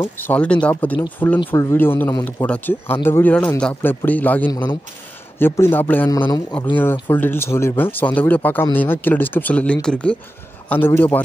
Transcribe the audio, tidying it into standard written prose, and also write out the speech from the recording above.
So already இந்த app பார்த்தீங்கன்னா full and full video வந்து நம்ம வந்து போட்டாச்சு. அந்த வீடியோவில் நான் இந்த ஆப்பில் எப்படி லாகின் பண்ணணும், எப்படி இந்த ஆப்பில் ஏர்ன் பண்ணணும் அப்படிங்கிற ஃபுல் டீட்டெயில்ஸ் சொல்லியிருப்பேன். ஸோ அந்த வீடியோ பார்க்காம இருந்தீங்கன்னா கீழே டிஸ்கிரிப்ஷனில் லிங்க் இருக்குது, அந்த வீடியோ பாருங்கள்.